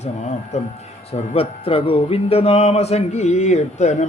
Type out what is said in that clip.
സമാപ്തം. സർവത്ര ഗോവിന്ദനാമ സങ്കീർത്തനം.